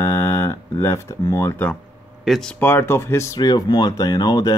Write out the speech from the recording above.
left Malta. It's part of history of Malta, you know.